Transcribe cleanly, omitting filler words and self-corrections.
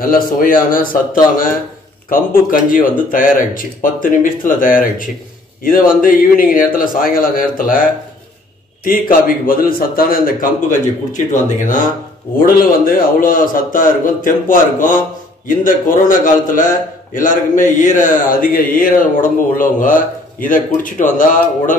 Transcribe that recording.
நல்ல சுவையான சத்தான கம்பு கஞ்சி வந்து தயாராகிடுச்சு. 10 நிமிஷத்தில் தயாராகிடுச்சு. இதை வந்து ஈவினிங் நேரத்தில், சாயங்கால நேரத்தில் டீ காபிக்கு பதில் சத்தான இந்த கம்பு கஞ்சி குடிச்சிட்டு வந்தீங்கன்னா உடல் வந்து அவ்வளோ சத்தாக இருக்கும், தெம்பாக இருக்கும். இந்த கொரோனா காலத்தில் எல்லாருக்குமே அதிக ஈர உடம்பு உள்ளவங்க இதை குடிச்சிட்டு வந்தால் உடல்.